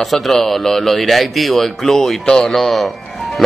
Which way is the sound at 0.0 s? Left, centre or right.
Centre.